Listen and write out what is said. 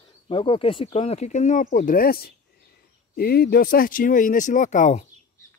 Mas eu coloquei esse cano aqui que ele não apodrece. E deu certinho aí nesse local.